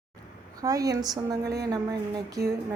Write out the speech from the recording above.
Hi என் சொந்தங்களே, நம்ம இன்னைக்கு.